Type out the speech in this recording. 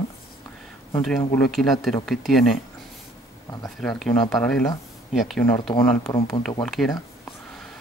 Un triángulo equilátero que tiene, al hacer aquí una paralela y aquí una ortogonal por un punto cualquiera,